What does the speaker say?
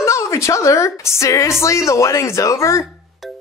Not with each other. Seriously? The wedding's over?